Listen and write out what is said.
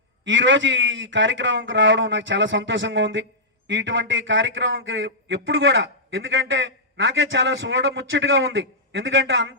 ఈ రోజు ఈ కార్యక్రమంకి రావడం నాకు చాలా సంతోషంగా ఉంది. ఇటువంటి కార్యక్రమంకి ఎప్పుడు కూడా, ఎందుకంటే నాకే చాలా చూడ ముచ్చటగా ఉంది. ఎందుకంటే.